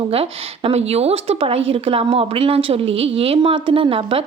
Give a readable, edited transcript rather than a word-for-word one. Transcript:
நம்ம யோசித்து பழகி இருக்கலாமோ அப்படின்லாம் சொல்லி ஏமாத்தின நபர்.